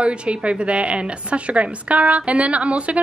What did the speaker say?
cheap over there and such a great mascara. And then I'm also going